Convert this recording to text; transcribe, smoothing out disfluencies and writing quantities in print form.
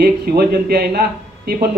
एक शिवजयंती आहे ना, ती पण.